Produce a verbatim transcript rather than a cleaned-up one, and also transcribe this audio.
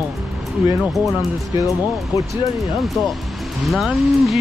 上の方なんですけども、こちらになんと南